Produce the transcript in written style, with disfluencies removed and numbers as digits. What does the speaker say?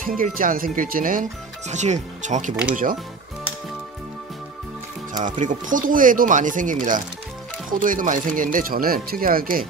생길지 안 생길지는 사실 정확히 모르죠. 자, 그리고 포도에도 많이 생깁니다. 포도에도 많이 생기는데 저는 특이하게